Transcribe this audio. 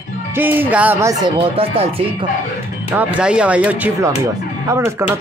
Chingada más, se botó hasta el 5. No, pues ahí ya valió chiflo, amigos. Vámonos con otro.